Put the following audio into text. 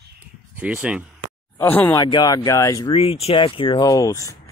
See you soon. Oh my God, guys, recheck your holes.